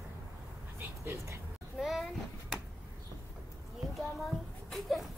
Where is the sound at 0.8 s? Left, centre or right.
Right.